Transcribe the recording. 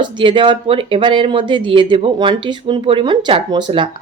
দিয়ে দেওয়ার পর এবার এর মধ্যে দিয়ে দেব 1 স্পুন পরিমাণ চাট মশলা।